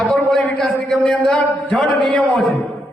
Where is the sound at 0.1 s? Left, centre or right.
Centre.